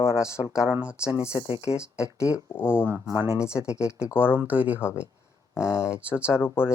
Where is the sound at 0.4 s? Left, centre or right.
Left.